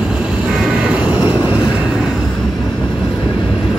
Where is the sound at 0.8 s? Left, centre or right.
Centre.